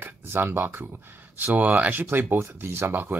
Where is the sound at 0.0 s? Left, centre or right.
Right.